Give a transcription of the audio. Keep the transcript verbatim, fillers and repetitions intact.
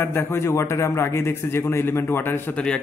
দেখো যে ওয়াটারে আমরা আগেই দেখছি যে কোনো এলিমেন্ট ওয়াটারের সাথে রিয়াক্ট।